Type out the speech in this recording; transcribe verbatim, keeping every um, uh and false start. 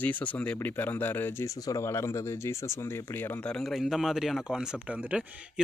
Jesus வந்து எப்படி பிறந்தார், ஜீசஸோட வளர்ந்தது, ஜீசஸ் வந்து எப்படி இறந்தாருங்கிற இந்த மாதிரியான கான்செப்ட் வந்துட்டு.